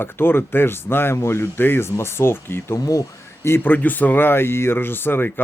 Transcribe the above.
Актори теж знаємо людей з масовки, і тому і продюсера, і режисери, і